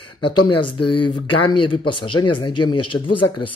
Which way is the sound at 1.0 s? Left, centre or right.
Left.